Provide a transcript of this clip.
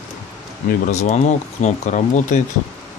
Виброзвонок, кнопка работает.